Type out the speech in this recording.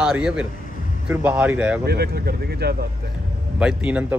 आ रही है, फिर बाहर ही रहेगा तो। बेदखल कर देंगे ज्यादा आते हैं। भाई। तीन अंत।